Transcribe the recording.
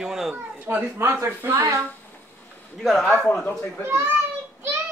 You wanna? Well, at least mine takes pictures. You got an iPhone and don't take pictures.